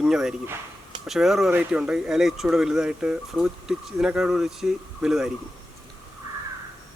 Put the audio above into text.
കുഞ്ഞതായിരിക്കും. പക്ഷേ വേറൊരു വെറൈറ്റി ഉണ്ട്, ഇല ഇച്ചിരൂടെ വലുതായിട്ട് ഫ്രൂട്ട് ഇതിനേക്കാളും ഇച്ചിരി വലുതായിരിക്കും.